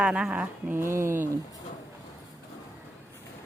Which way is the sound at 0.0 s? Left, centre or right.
Centre.